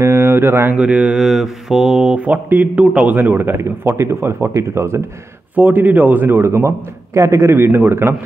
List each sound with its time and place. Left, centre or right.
0.0 s speech: right
0.7 s speech: centre
1.2 s speech: centre; by 5.0 s right
5.6 s speech: right